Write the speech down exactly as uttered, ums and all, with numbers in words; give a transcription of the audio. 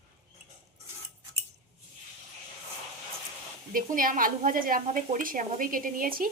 দেখুন, এরম আলু ভাজা যেরমভাবে করি সেরমভাবেই কেটে নিয়েছি।